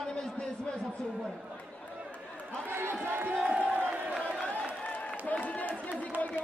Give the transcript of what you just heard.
में इस देश में सबसे ऊपर है। अगर ये शांति व्यवस्था बनाने पर आ जाए तो इस देश की ऐसी कोई।